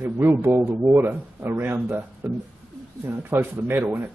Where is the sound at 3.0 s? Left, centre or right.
Right.